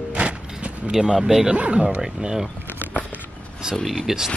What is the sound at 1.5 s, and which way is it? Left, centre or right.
Speech, right.